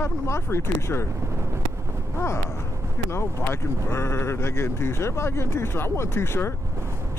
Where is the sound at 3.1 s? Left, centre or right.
Left.